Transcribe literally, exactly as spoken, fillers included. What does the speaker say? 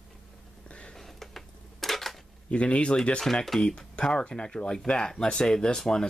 You can easily disconnect the power connector like that. Let's say this one is